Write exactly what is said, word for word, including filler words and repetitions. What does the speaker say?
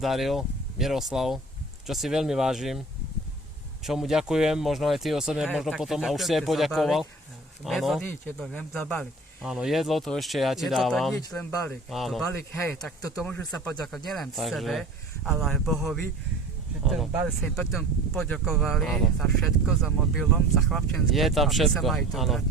Daril Miroslav, čo si veľmi vážim, čomu ďakujem, možno aj ty osobne, možno Hej, tak potom a už si aj poďakoval. Áno. Jedlo nič, jedlo len za balík. Áno, jedlo to ešte ja ti Je to dávam. Nič, len balík. Áno. To balík, hej, tak toto môžem sa poďakovať nielen Takže- sebe, ale aj Bohovi, že ten Áno. balík sa im potom poďakovali Áno. za všetko, za mobilom, za chlapčenské. Je tam všetko, aby sa mali áno. dobre.